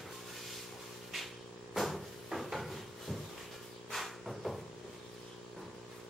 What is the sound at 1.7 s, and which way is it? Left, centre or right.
Cupboard open or close, centre.